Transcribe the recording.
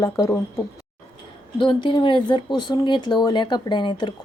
करून 2-3 वेळेस जर पुसून घेतलं ओल्या कपड्याने तर.